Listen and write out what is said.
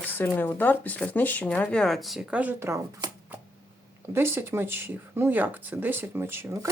Сильний удар після знищення авіації, каже Трамп. 10 мечів. Ну як це? 10 мечів? Ну,